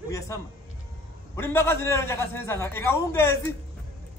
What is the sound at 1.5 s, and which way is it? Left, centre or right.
A man's voice, centre.